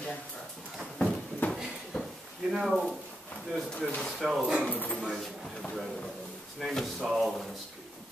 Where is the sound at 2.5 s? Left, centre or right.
Centre.